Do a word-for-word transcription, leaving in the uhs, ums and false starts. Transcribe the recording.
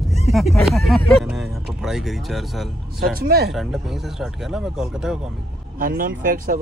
मैंने यहाँ पर पढ़ाई करी चार साल। सच में? स्टैंड अप यहीं से स्टार्ट किया ना मैं, कोलकाता का comic. Unknown facts.